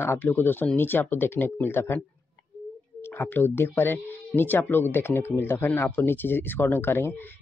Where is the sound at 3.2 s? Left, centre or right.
Left.